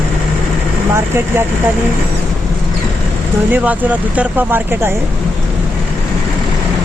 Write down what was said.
Market या ठिकाणी दोन्ही बाजूला दुतर्फा मार्केट आहे.